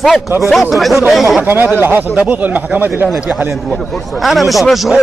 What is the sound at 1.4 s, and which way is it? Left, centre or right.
Speech, right.